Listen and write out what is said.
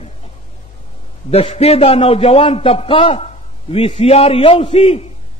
د شپې دا نوجوان طبقه VCR یوسي.